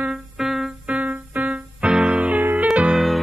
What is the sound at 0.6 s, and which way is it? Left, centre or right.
Music, right.